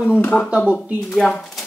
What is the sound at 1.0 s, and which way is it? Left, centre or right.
Speech, centre.